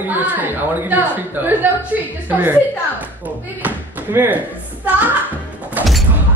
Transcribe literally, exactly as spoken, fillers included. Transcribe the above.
Give you a treat. I want to give no, you a treat though. There's no treat. Just go Come here. Sit down. Oh. Baby. Come here. Stop.